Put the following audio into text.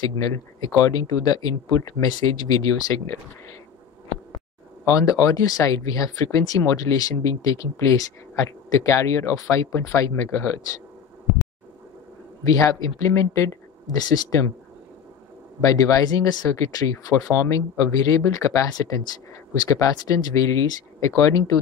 Signal according to the input message video signal. On the audio side, we have frequency modulation being taking place at the carrier of 5.5 MHz. We have implemented the system by devising a circuitry for forming a variable capacitance whose capacitance varies according to